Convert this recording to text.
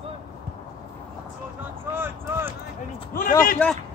Ja.